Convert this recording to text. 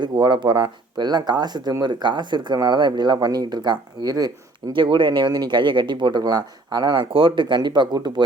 எதுக்கு ஓட போகிறான்? இப்போ எல்லாம் காசு திமிரு, காசு இருக்கிறனால தான் இப்படிலாம் பண்ணிக்கிட்டு இருக்கான். இரு, இங்கே கூட என்னை வந்து நீ கையை கட்டி போட்டுருக்கலாம், ஆனால் நான் கோர்ட்டுக்கு கண்டிப்பாக கூட்டு போய்.